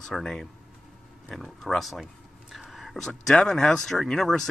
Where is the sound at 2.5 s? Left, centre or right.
Centre.